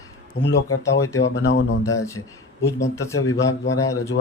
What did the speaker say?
હુમલો કરતા હોય તેવા બનાવો નોંધાયા છે. ભુજ મત્સ્ય વિભાગ દ્વારા રજૂઆત.